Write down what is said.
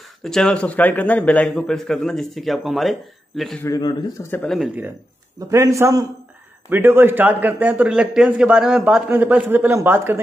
तो चैनल को सब्सक्राइब करना, बेल आइकन को प्रेस कर देना, जिससे कि आपको हमारे लेटेस्ट वीडियो की नोटिफिकेशन सबसे पहले मिलती रहे। तो फ्रेंड्स, हम वीडियो को स्टार्ट करते हैं। तो रिलक्टेंस के बारे में बात करने से पहले सबसे पहले हम बात करते हैं।